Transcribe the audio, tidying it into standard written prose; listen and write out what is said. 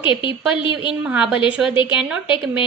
Okay, people live in Mahabaleshwar, they cannot take